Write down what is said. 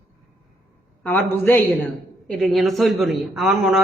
আমার বুঝে না এটা যেন চলবো নি। আমার মনে।